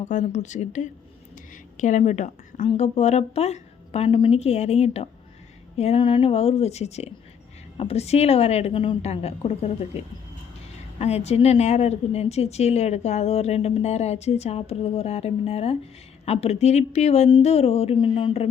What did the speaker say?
உட்காந்து பிடிச்சிக்கிட்டு கிளம்பிட்டோம். அங்கே போகிறப்ப 12 மணிக்கு இறங்கிட்டோம். இறங்குனோடனே வவுறு வச்சிச்சு. அப்புறம் சீலை வேறு எடுக்கணுன்ட்டாங்க கொடுக்குறதுக்கு. அங்கே சின்ன நேரம் இருக்குன்னு நினச்சி சீலை எடுக்க அது ஒரு 2 மணி நேரம் ஆச்சு. சாப்பிட்றதுக்கு ஒரு அரை மணி நேரம். அப்புறம் திருப்பி வந்து ஒரு மணி 1.5.